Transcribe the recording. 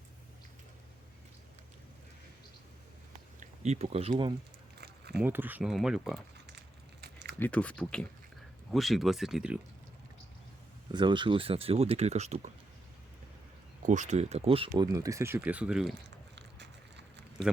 І покажу вам моторошного малюка. Little Spooky. Горщик 20 літрів. Залишилося всього декілька штук. Коштує також 1500 гривень.